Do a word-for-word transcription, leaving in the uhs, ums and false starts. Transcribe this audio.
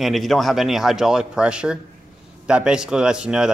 And if you don't have any hydraulic pressure, that basically lets you know that